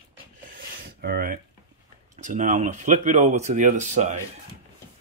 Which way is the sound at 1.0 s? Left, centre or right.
Right.